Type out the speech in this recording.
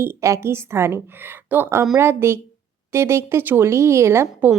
একই স্থানে। তো আমরা দেখতে দেখতে চলেই এলাম।